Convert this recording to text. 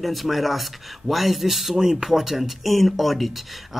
Students might ask, why is this so important in audit?